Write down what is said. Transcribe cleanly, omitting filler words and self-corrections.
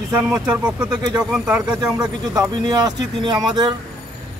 কিষাণ মোর্চার পক্ষ থেকে যখন তার কাছে আমরা কিছু দাবি নিয়ে আসছি, তিনি আমাদের